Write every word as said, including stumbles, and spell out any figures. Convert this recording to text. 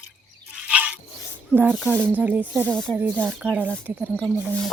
धार काढून झाली. सर्वात आधी धार काढावं लागते, कारण का मुलांना.